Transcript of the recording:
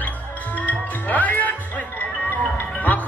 เฮ้ยหยุด